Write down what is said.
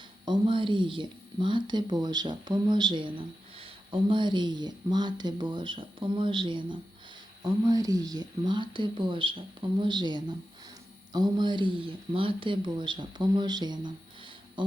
О Маріє, Мати Божа, поможи нам. О Маріє, Мати Божа, поможи нам. О Маріє, Мати Божа, поможи нам. О Маріє, Мати Божа, поможи нам.